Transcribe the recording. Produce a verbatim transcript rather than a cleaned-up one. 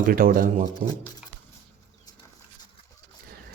Complete అవ్వడానికి మొత్తం.